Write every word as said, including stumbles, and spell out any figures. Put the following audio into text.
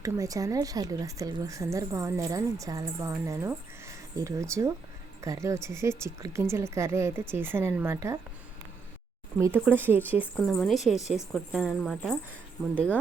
To my channel Shailu Raj Telugu. అందరు బాగున్నారా? నేను చాలా బాగున్నాను. ఈరోజు కర్రీ వచ్చేసి చిక్కుడు గింజల కర్రీ అయితే చేశానమాట. మీతో కూడా షేర్ చేసుకుందామని షేర్ చేసుకుంటున్నాను అనమాట. ముందుగా.